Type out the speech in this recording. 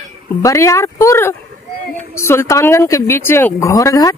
बरियारपुर सुल्तानगंज के बीच घोरघट।